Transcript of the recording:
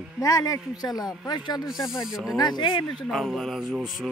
Ve aleykümselam. Hoş geldin, sefa geldin. Nasıl, iyi misin oğlum? Allah razı olsun.